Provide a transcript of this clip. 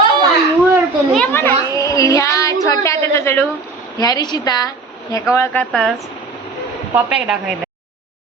ह्या छोट्या त्याचा चढू, ह्या रिशिता, ह्या कवळकातच पप्प्याक दाखवता.